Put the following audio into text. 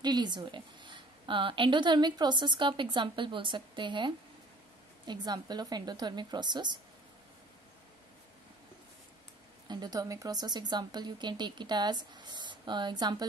Release हो रहा है। एंडोथर्मिक प्रोसेस का आप एग्जाम्पल बोल सकते हैं, example of endothermic process. Endothermic process example you can take it as example.